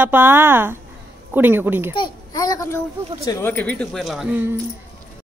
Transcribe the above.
அப்பா குடிங்க குடிங்க. அதுல கொஞ்சம் உப்பு போட்டு. சரி ஓகே, வீட்டுக்கு போயிடலாம் வாங்க.